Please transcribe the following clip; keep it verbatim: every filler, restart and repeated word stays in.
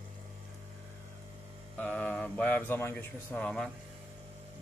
Ee, bayağı bir zaman geçmesine rağmen.